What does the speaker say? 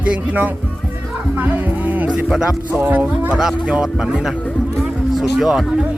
เก่งพี่น้อง สิประดับซอประดับยอดมันนี่นะ สุดยอด